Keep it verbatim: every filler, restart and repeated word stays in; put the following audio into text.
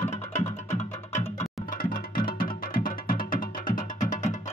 (no speech)